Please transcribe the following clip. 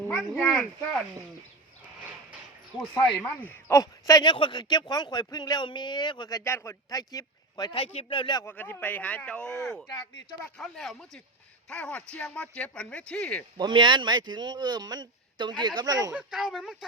มันย่านซ่อนผู้ใส่มัน เอ้าใส่หยังข่อยก็เก็บของข่อยพึ่งแล้วแม่ข่อยก็ย่านข่อยถ่ายคลิปข่อยถ่ายคลิปแล้วแล้วข่อยก็สิไปหาเจ้า จากนี่จะว่าเขาแล้วมึงสิถ่ายหอดเชียงมาเจ็บอันเวที บ่แม่นหมายถึงมันตรงที่กำลัง คือเก่าไปมึง